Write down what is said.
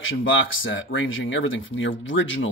Box set, ranging everything from the original